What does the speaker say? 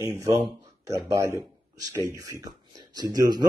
Em vão trabalham os que edificam. Se Deus não